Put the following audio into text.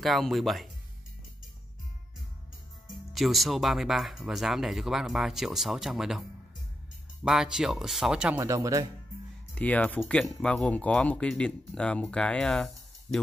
Cao 17, chiều sâu 33 và giá để cho các bác là 3.600.000 đồng. 3.600.000 đồng ở đây. Thì phụ kiện bao gồm có một cái điện, một cái điều.